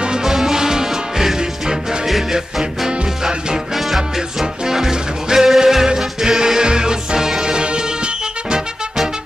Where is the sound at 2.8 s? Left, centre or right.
Right.